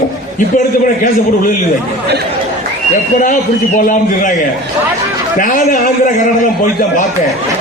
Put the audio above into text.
இப்ப எடுத்த போன கேச போட்டு உள்ள எப்படா பிடிச்சி போடலாம்னு சொல்றாங்க. நானும் ஆந்திரா கர்நாடகா போய் தான் பார்த்தேன்.